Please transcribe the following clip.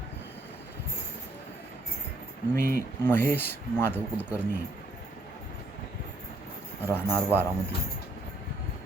मी महेश माधव कुलकर्णी, राहणार बारामती.